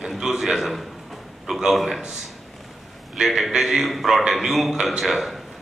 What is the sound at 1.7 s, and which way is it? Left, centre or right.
Speech, centre.